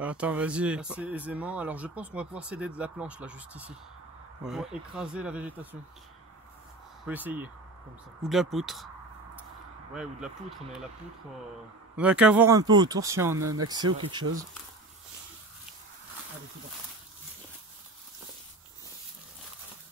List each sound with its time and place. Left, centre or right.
0.0 s speech: centre
7.1 s speech: centre
9.9 s speech: centre
12.0 s speech: centre
13.4 s speech: right
13.7 s speech: centre